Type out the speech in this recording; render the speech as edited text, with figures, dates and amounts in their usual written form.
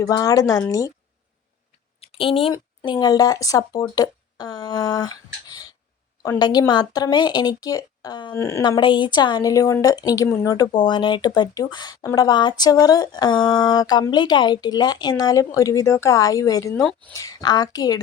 ഒരുപാട് നന്ദി. ഇനിയും നിങ്ങളുടെ സപ്പോർട്ട് ഉണ്ടെങ്കിൽ മാത്രമേ എനിക്ക് നമ്മുടെ ഈ ചാനൽ കൊണ്ട് എനിക്ക് മുന്നോട്ട് പോകാനായിട്ട് പറ്റൂ. നമ്മുടെ വാച്ച് അവർ കംപ്ലീറ്റ് ആയിട്ടില്ല, എന്നാലും ഒരുവിധമൊക്കെ ആയി വരുന്നു, ആക്കി.